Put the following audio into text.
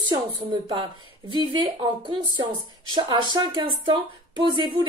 On me parle. Vivez en conscience. À chaque instant, posez-vous.